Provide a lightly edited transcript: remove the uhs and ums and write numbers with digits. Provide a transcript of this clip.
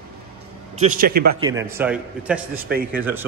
Just checking back in then. So we tested the speakers at some